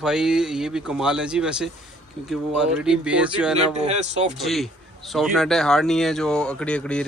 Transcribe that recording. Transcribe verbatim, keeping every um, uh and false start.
भाई ये भी कमाल है जी वैसे, क्योंकि वो ऑलरेडी बेस जो है ना वो है सॉफ्ट। जी सॉफ्ट नेट है, हार्ड नहीं है जो अकड़ी अकड़ी।